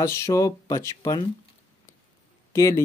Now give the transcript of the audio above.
755 के लिए।